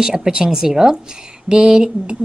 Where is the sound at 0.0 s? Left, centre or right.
Centre.